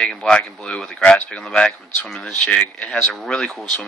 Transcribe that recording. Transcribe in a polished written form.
In black and blue with a grass pig on the back. I've been swimming this jig. It has a really cool swimming.